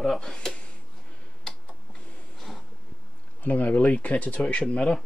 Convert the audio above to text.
Up. I'm not going to have a lead connected to it, it shouldn't matter.